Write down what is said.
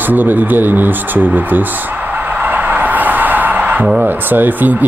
A little bit of getting used to with this. Alright, so if